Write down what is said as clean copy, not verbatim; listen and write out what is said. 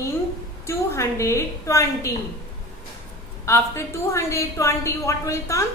220. After 220, what will come?